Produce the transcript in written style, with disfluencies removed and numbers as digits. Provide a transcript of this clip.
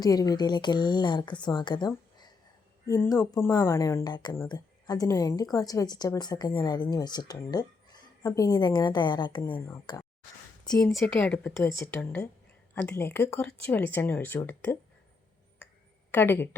പുതിയൊരു വീഡിയോയിലേക്ക് എല്ലാവർക്കും സ്വാഗതം. ഇന്ന് ഉപ്പുമാവാണ് ഉണ്ടാക്കുന്നത്. അതിനുവേണ്ടി കുറച്ച് വെജിറ്റബിൾസൊക്കെ ഞാൻ അരിഞ്ഞു വെച്ചിട്ടുണ്ട്. അപ്പോൾ ഇനി ഇതെങ്ങനെ തയ്യാറാക്കുന്നതെന്ന് നോക്കാം. ചീനിച്ചട്ടി അടുപ്പത്ത് വെച്ചിട്ടുണ്ട്. അതിലേക്ക് കുറച്ച് വെളിച്ചെണ്ണ ഒഴിച്ചു കൊടുത്ത് കടുകിട്ടു.